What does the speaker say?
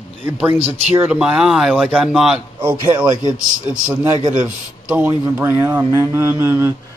It brings a tear to my eye, like I'm not okay, like it's a negative. Don't even bring it up. Man.